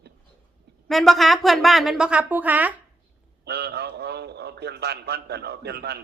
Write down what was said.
แม่นบ่คะ เพื่อนบ้านแม่นบ่คะปู่คะ เออ เอาเพื่อนบ้านก่อนกัน เอาเพื่อนบ้าน